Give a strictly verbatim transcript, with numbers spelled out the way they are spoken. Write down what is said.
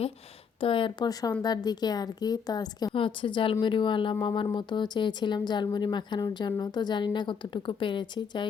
তো এরপর সন্ধ্যার দিকে আর কি, তো আজকে হচ্ছে ঝালমুড়িওয়ালা মামার মতো চেয়েছিলাম ঝালমুড়ি মাখানোর জন্য, তো জানি না কতটুকু পেরেছি। যাই।